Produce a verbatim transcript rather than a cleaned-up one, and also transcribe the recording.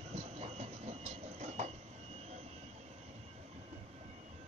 (no speech)